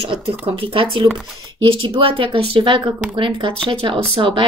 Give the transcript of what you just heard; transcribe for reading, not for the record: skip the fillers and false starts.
Od tych komplikacji lub jeśli była to jakaś rywalka, konkurentka, trzecia osoba,